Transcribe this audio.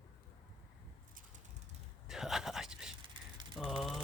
어.